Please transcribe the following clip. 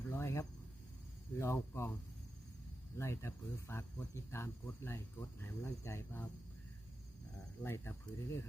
ร้อยครับ ลองกอง ไล่ตะผือฝากกดติดตามกดไลค์กดให้กำลังใจมา ไล่ตะผือเรื่อยๆ